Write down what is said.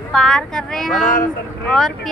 पार कर रहे हैं हम और।